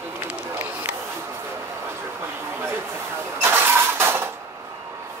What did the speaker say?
(no speech)